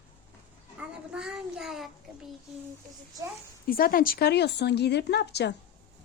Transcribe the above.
Anne, bunu hangi ayakkabıyı giyindireceğiz? Zaten çıkarıyorsun. Giydirip ne yapacaksın?